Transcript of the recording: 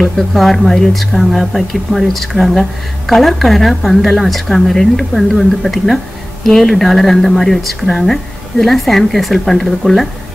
உங்களுக்கு கார் மாதிரி வச்சுருக்காங்க, பக்கெட் மாதிரி வச்சுருக்காங்க, கலர் கலராக பந்தெல்லாம் வச்சுருக்காங்க. ரெண்டு பந்து வந்து பார்த்திங்கன்னா $7 அந்த மாதிரி வச்சுருக்குறாங்க. இதெல்லாம் சாண்ட் கேசல் பண்ணுறதுக்குள்ள.